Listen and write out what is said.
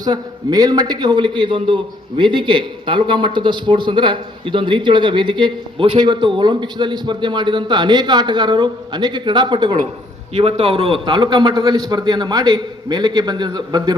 ಮೇಲ್ಮಟ್ಟಕ್ಕೆ ಹೋಗಲಿಕ್ಕೆ ಇದೊಂದು ವೇದಿಕೆ. ತಾಲೂಕಾ ಮಟ್ಟದ ಸ್ಪೋರ್ಟ್ಸ್ ಅಂದ್ರೆ ಇದೊಂದು ರೀತಿಯೊಳಗೆ ವೇದಿಕೆ. ಬಹುಶಃ ಇವತ್ತು ಒಲಿಂಪಿಕ್ಸ್ದಲ್ಲಿ ಸ್ಪರ್ಧೆ ಮಾಡಿದಂಥ ಅನೇಕ ಆಟಗಾರರು, ಅನೇಕ ಕ್ರೀಡಾಪಟುಗಳು ಇವತ್ತು ಅವರು ತಾಲೂಕಾ ಮಟ್ಟದಲ್ಲಿ ಸ್ಪರ್ಧೆಯನ್ನು ಮಾಡಿ ಮೇಲಕ್ಕೆ ಬಂದಿರುವ.